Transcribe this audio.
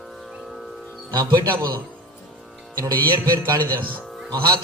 நான் போயிட்டா போதும். என்னுடைய இயற்பெயர் காளிதாஸ். மகா.